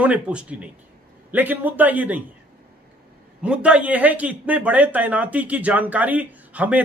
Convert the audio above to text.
उन्होंने पुष्टि नहीं की। लेकिन मुद्दा ये नहीं है। मुद्दा यह है कि इतने बड़े तैनाती की जानकारी हमें।